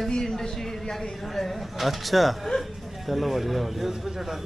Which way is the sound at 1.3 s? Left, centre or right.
Centre.